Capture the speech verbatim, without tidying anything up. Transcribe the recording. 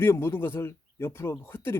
우리의 모든 것을 옆으로 흩뜨립니다.